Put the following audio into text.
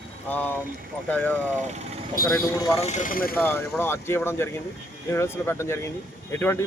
ఒక 2-3 వారాల క్రితం ఇక్కడ అర్జీ ఇవ్వడం జరిగింది, గ్రీవెన్స్లో పెట్టడం జరిగింది. ఎటువంటి